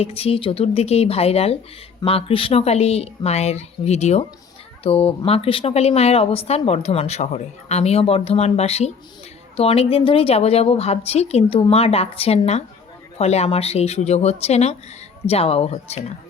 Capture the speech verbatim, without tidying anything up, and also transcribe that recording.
দেখছি চতুর্দিকেই ভাইরাল মা কৃষ্ণকালী মায়ের ভিডিও। তো মা কৃষ্ণকালী মায়ের অবস্থান বর্ধমান শহরে, আমিও বর্ধমানবাসী। তো অনেক দিন ধরেই যাবো যাবো ভাবছি, কিন্তু মা ডাকছেন না, ফলে আমার সেই সুযোগ হচ্ছে না, যাওয়াও হচ্ছে না।